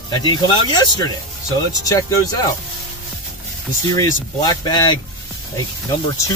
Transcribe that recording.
That didn't come out yesterday. So let's check those out. Mysterious Black Bag, like number 2.